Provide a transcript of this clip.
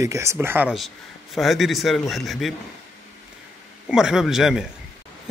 كيحس بالحرج. فهذه رسالة لواحد الحبيب، ومرحبا بالجميع.